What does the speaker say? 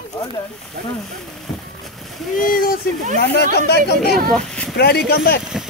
Nana, come back, come back. Freddy, come back.